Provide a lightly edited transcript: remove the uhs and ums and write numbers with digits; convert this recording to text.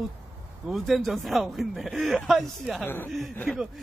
노잼 전설하고 있네. 아씨야, 이거.